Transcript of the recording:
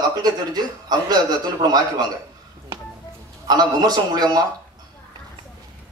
மக்களுக்கே தெரிஞ்சு அவங்களே அதை தொழிற்படம் ஆக்கிடுவாங்க. ஆனால் விமர்சனம் மூலியமாக.